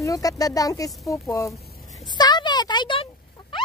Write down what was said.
Look at the donkey's poop. Oh. Stop it! I don't.